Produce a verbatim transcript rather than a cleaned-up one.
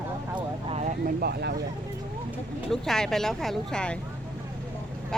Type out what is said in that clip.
เขาเหรอตายแล้วเหมือนเบาะเราเลย ลูกชายไปแล้วค่ะ ลูกชาย